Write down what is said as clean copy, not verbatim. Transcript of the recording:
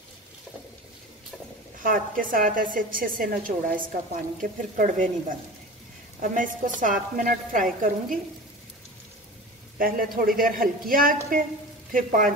हाथ के साथ ऐसे अच्छे से निचोड़ा इसका पानी के, फिर कड़वे नहीं बनते। अब मैं इसको 7 मिनट फ्राई करूंगी, पहले थोड़ी देर हल्की आग पे, फिर 5।